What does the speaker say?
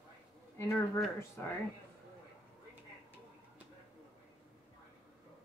In reverse, sorry.